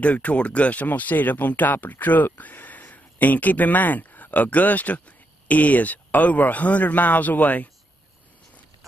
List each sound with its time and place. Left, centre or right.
0.0 s speech: left